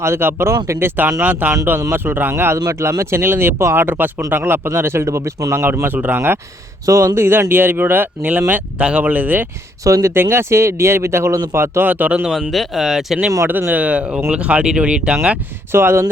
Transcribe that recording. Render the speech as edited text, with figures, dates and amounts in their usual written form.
அதுக்கப்புறம் 10 டேஸ் தாண்டினா தாண்டும் அந்த மாதிரி சொல்கிறாங்க. அது மட்டும் இல்லாமல் சென்னையிலேருந்து எப்போ ஆர்டர் பாஸ் பண்ணுறாங்களோ அப்போ தான் ரிசல்ட் பப்ளிஷ் பண்ணுவாங்க அப்படி மாதிரி சொல்கிறாங்க. ஸோ வந்து இதான் டிஆர்பியோட நிலைமை தகவல் இது. ஸோ இந்த தென்காசி டிஆர்பி தகவல் வந்து பார்த்தோம். தொடர்ந்து வந்து சென்னை மாவட்டத்தில் இந்த உங்களுக்கு ஹால் டிக்கெட் வெளியிட்டாங்க. ஸோ அது வந்து.